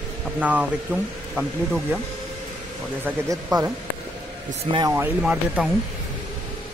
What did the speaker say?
अपना vacuum complete हो गया और जैसा कि देख पा रहे हैं इसमें ऑयल मार देता हूँ।